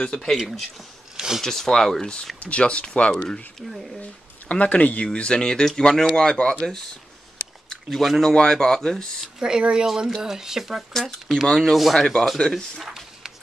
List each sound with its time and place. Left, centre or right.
0.0 s speech: centre
0.4 s speech: centre
1.1 s a sound: centre
1.4 s speech: centre
4.5 s speech: left
7.9 s speech: centre
9.4 s speech: centre
9.8 s speech: centre
10.9 s speech: centre
12.7 s a sound: centre